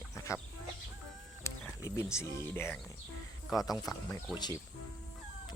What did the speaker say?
นะครับ ริบบิ้นสีแดง ก็ต้องฝังไมโครชิป